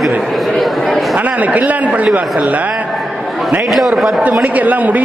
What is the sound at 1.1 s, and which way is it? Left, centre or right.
A man's voice, right.